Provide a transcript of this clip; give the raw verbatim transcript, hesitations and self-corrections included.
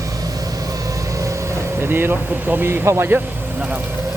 เดี๋ยวนี้รถขุดก็มีเข้ามาเยอะนะครับ